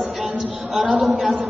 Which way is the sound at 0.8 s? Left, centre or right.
Right.